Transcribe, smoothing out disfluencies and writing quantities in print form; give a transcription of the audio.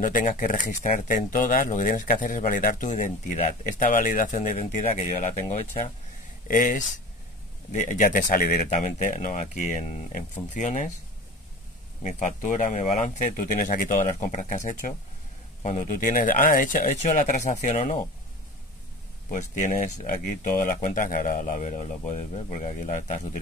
No tengas que registrarte en todas, lo que tienes que hacer es validar tu identidad. Esta validación de identidad, que yo ya la tengo hecha, ya te sale directamente, ¿no? Aquí en funciones, mi factura, mi balance, tú tienes aquí todas las compras que has hecho. Cuando tú tienes, ah, he hecho la transacción o no, pues tienes aquí todas las cuentas que ahora lo puedes ver porque aquí la estás utilizando.